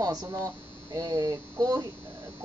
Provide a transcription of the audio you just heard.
その、